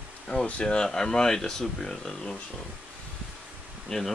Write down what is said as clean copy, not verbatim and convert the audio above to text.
O sea, Armada de Super as well, so, you know.